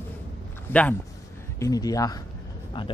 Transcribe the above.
Dan ini dia, ada.